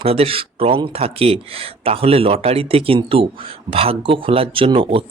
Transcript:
আপনাদের স্ট্রং থাকে, তাহলে লটারিতে কিন্তু ভাগ্য খোলার জন্য।